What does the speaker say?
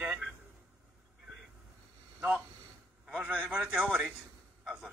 No. Môžete hovoriť.